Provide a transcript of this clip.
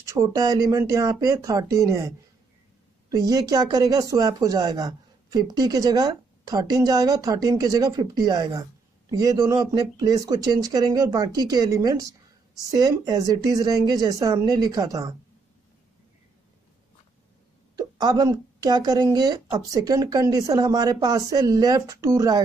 छोटा एलिमेंट यहाँ पे 13 है, तो ये क्या करेगा, स्वैप हो जाएगा, 50 के जगह 13 जाएगा, 13 के जगह 50 आएगा। तो ये दोनों अपने प्लेस को चेंज करेंगे और बाकी के elements same as it is रहेंगे जैसा हमने लिखा था। तो अब हम क्या करेंगे, अब सेकंड कंडीशन हमारे पास है left to right.